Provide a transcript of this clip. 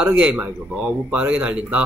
빠르게 말이죠. 너무 빠르게 달린다.